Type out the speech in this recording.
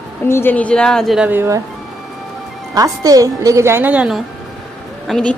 নিজে নিজেরা আজরাবে এবার। আস্তে, লেগে যায় না জানো। আমি।